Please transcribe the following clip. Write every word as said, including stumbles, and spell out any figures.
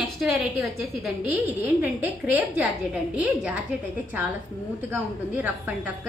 Next variety వచ్చేసి ఇదండి. ఇది ఏంటంటే క్రేప్ జార్జెట్ అండి. జార్జెట్ అయితే చాలా స్మూత్ గా ఉంటుంది, rough and tough గా.